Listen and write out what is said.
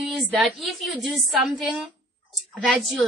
Is that if you do something that you